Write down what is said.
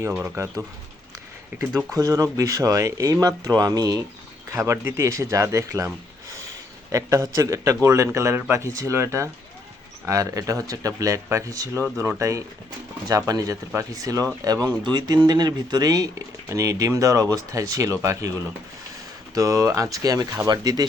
ওবরাকাতুহ। একটি দুঃখজনক বিষয়, এইমাত্র আমি খাবার দিতে এসে যা দেখলাম, একটা হচ্ছে একটা গোল্ডেন কালারের পাখি ছিল এটা, আর এটা হচ্ছে একটা ব্ল্যাক পাখি ছিল। দুটোটাই জাপানি জাতের পাখি ছিল এবং 2-3 দিনের ভিতরেই মানে ডিম দেওয়ার অবস্থায় ছিল পাখিগুলো। তো আজকে আমি খাবার দিতে